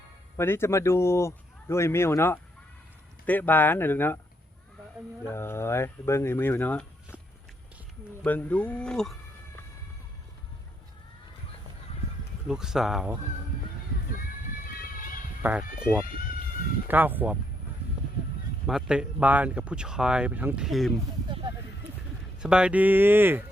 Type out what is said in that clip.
วันนี้จะมาดูไอ้มิวเนาะ เตะบาสนะลูกเนาะ เดี๋ยวเบิ่งไอ้มิวเนาะ เบิ่งดู ลูกสาว 8 ขวบ 9 ขวบ มาเตะบาสกับผู้ชายไปทั้งทีม สบายดี